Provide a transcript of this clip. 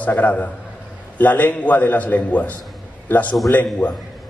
Sagrada, la lengua de las lenguas, la sublengua.